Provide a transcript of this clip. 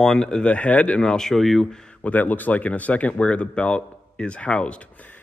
On the head, and I'll show you what that looks like in a second, where the ballot is housed.